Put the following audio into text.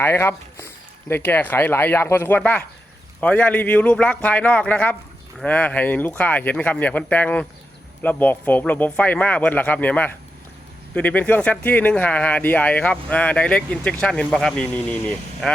ครับ ได้แก้ไขหลายอย่างพอสมควรป่ะขออนุญาตรีวิวรูปลักษณ์ภายนอกนะครับ ให้ลูกค้าเห็นครับเนี่ยเพิ่นแต่ง ระบบโฟมระบบไฟมาเบิดละครับเนี่ยมา ตัวนี้เป็นเครื่อง ZT 155 DI ครับDirect Injection เห็นป่ะครับนี่นี่นี่นี่